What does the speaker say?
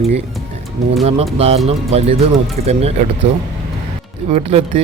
മൂന്നെണ്ണം നാലെണ്ണം വലുത് നോക്കി തന്നെ എടുത്തു. വീട്ടിലെത്തി.